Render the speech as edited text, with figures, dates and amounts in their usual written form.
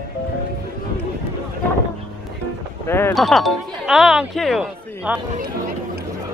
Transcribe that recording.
네. 아, 안 키에요. 아.